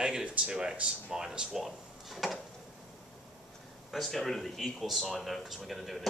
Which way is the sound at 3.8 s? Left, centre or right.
Centre.